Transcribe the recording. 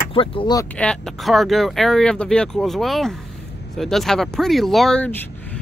Quick look at the cargo area of the vehicle as well. So it does have a pretty large